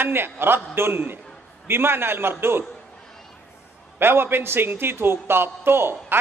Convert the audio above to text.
เนี่ยรัดดุนเนี่ยบิมานะอัลมารดูด แปลว่าเป็นสิ่งที่ถูกตอบโต้